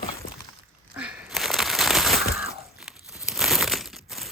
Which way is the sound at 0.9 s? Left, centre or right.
Centre.